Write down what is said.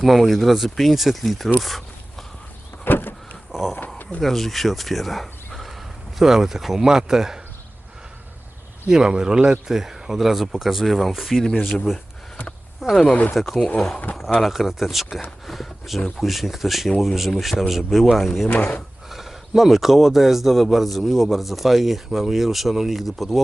Ma, moi drodzy, 500 litrów. O, bagażnik się otwiera. Tu mamy taką matę. Nie mamy rolety. Od razu pokazuję Wam w filmie, żeby... Ale mamy taką, o, ala krateczkę. Żeby później ktoś nie mówił, że myślał, że była, a nie ma. Mamy koło dojazdowe, bardzo miło, bardzo fajnie. Mamy nieruszoną nigdy podłogę.